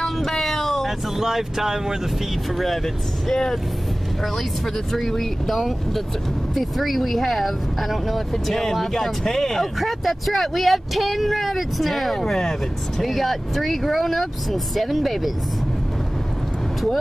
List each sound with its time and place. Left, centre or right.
0.0 s a sound: centre
0.8 s speech: centre
2.5 s speech: centre
3.3 s speech: centre
4.9 s speech: centre